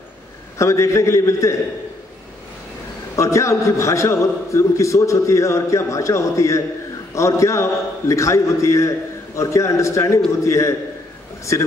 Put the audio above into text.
हमें देखने के लिए मिलते हैं। और क्या उनकी भाषा हो, उनकी सोच होती है, और क्या भाषा होती है, और क्या लिखाई होती है, और क्या अंडरस्टैंडिंग होती है। सिनेमा।